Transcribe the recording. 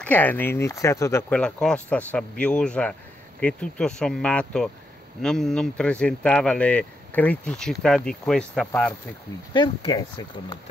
Perché hanno iniziato da quella costa sabbiosa che tutto sommato non presentava le criticità di questa parte qui? Perché secondo te?